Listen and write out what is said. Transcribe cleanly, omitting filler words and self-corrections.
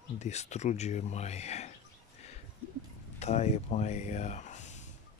Distruge, mai taie, mai.